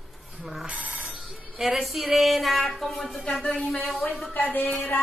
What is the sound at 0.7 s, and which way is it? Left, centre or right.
Telephone bell ringing, right.